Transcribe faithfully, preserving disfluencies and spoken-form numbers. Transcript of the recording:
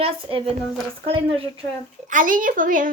Teraz y, będą zaraz kolejne rzeczy. Ale nie powiem.